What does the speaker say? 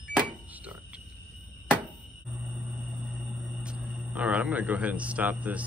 Start. All right, I'm gonna go ahead and stop this.